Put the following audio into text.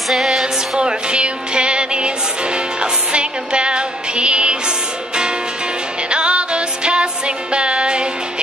For a few pennies, I'll sing about peace and all those passing by.